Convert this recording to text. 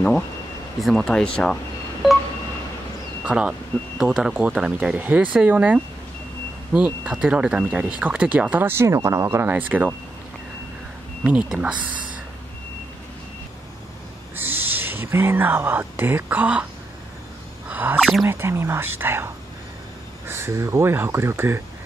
の出雲大社からどうたらこうたらみたいで、平成4年に建てられたみたいで、比較的新しいのかな、わからないですけど、見に行ってみます。しめ縄でかっ、初めて見ましたよ。すごい迫力。